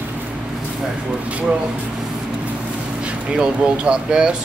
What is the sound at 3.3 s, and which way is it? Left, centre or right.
Speech, right.